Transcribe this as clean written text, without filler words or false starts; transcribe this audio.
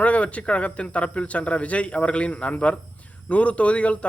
தமிழக வெற்றிக் கழகத்தின் தரப்பில் சென்ற விஜய் அவர்களின் நண்பர் 100 தொகுதிகள்.